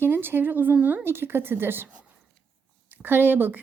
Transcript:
Çevre uzunluğunun iki katıdır. Kareye bakıyoruz.